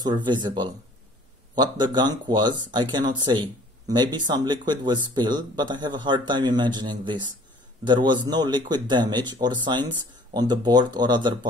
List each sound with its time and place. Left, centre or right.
0.0 s speech: centre